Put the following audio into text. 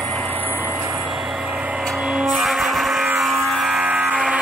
(no speech)